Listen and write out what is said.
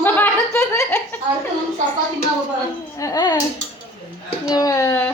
அடுத்தது. அடுத்து வந்து சப்பாத்தி மாவு.